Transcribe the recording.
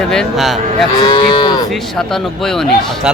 7 61 25 97 19। আচ্ছা।